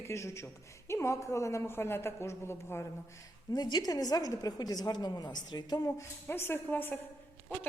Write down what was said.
Жучок. І мак, Олена Михайлівна, також було б гарно. Не діти не завжди приходять з гарному настрої. Тому ми в своїх класах.